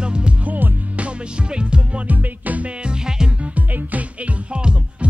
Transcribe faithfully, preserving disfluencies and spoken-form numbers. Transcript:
Up the corn, coming straight from money making Manhattan, A K A Harlem.